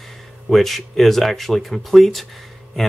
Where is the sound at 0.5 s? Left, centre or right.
Centre.